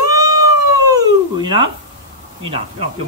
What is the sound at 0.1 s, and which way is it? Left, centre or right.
Cat, centre.